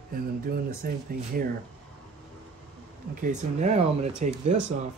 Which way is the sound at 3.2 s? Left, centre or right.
Right.